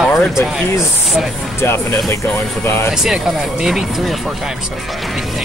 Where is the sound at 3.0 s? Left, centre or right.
Centre.